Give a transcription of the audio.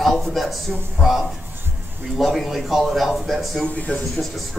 Alphabet soup prompt. We lovingly call it alphabet soup because it's just a